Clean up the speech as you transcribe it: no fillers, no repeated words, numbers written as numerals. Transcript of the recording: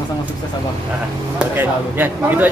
Sama sukses, Abang. Oke, ya gitu aja.